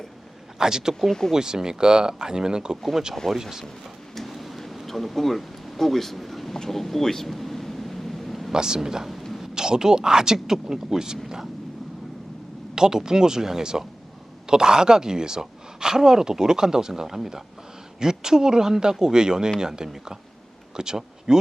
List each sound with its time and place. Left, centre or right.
0.6 s speech: right
3.2 s speech: centre
4.1 s a sound: centre
6.5 s speech: centre
7.0 s a sound: centre
8.5 s speech: right
12.7 s speech: right